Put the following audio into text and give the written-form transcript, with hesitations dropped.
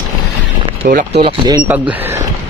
Tulak-tulak din pag.